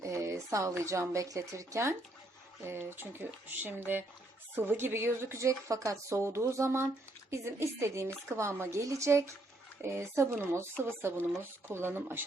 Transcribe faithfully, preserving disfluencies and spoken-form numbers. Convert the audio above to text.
e, sağlayacağım bekletirken. E, çünkü şimdi sıvı gibi gözükecek fakat soğuduğu zaman bizim istediğimiz kıvama gelecek. E, sabunumuz, sıvı sabunumuz kullanım aşaması.